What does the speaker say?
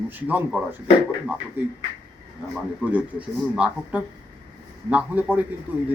অনুশীলন করা, সেটা একমাত্র নাটকেই মানে প্রযোজ্য। সেজন্য নাটকটা না হলে পরে কিন্তু এই।